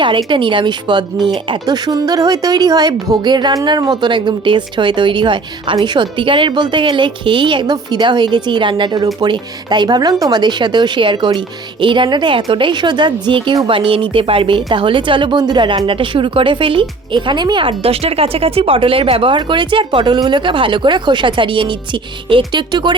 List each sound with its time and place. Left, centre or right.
0.3 s a woman's voice: right
1.5 s a woman's voice: right
11.3 s a woman's voice: right
13.7 s speech: right
15.9 s a woman's voice: right
18.8 s speech: right